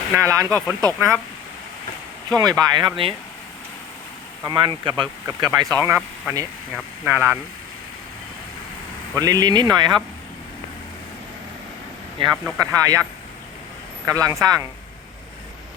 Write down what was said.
หน้าร้านก็ฝนตกนะครับ ช่วงบ่ายๆนะครับนี้ ประมาณเกือบบ่าย 2นะครับวันนี้นะครับหน้าร้าน ฝนลินๆนิดหน่อยครับ นี่ครับ นกกระทายักษ์ กำลังสร้าง